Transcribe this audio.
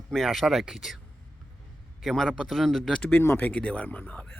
મેં આશા રાખી છે કે મારા પત્રને ડસ્ટબિનમાં ફેંકી દેવામાં ન આવે.